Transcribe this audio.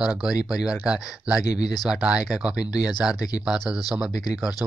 तर गरिब परिवारका लागि विदेशबाट आएका कफिन 2000 देखि 5000 सम्म बिक्री गर्छौं।